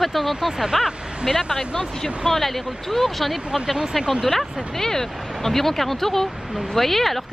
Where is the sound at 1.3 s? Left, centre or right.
Centre.